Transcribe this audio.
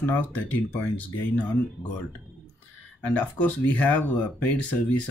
Now 13 points gain on gold. And of course we have a paid service.